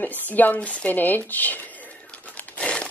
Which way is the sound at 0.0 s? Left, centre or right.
Left.